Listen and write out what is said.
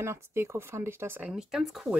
Weihnachtsdeko fand ich das eigentlich ganz cool.